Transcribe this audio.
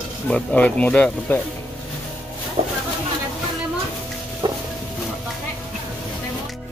Buat awet muda pete.